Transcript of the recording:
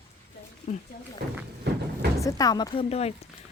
ซื้อเตามาเพิ่มด้วย